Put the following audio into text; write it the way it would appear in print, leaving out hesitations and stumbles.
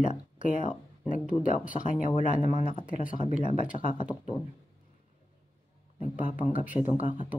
Kaya nagduda ako sa kanya, wala namang nakatira sa kabila. Ba't siya kakatok doon? Nagpapanggap siya doon kakatok.